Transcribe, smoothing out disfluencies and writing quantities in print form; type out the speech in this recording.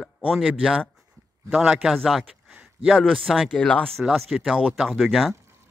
On est bien. Dans la casaque, il y a le 5 et l'As, l'As qui était en retard de gain.